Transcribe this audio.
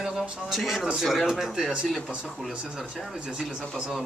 Nos vamos a dar cuenta si realmente así le pasó a Julio César Chávez y así les ha pasado.